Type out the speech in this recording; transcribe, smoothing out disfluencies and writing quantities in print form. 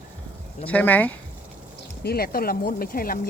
ใช่ไหม นี่แหละต้นละมุดไม่ใช่ลำ